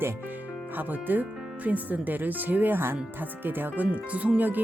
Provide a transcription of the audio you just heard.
하버드, 프린스턴대를 제외한 5개 대학은 구속력이